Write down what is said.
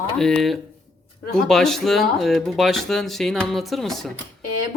Bu başlığın şeyini anlatır mısın?